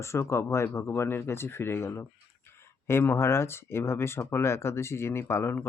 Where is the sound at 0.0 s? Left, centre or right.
Left.